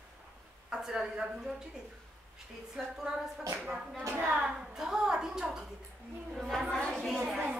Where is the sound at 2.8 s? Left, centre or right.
Centre.